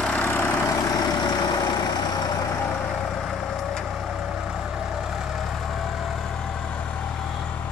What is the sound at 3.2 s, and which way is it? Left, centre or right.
Vehicle, centre.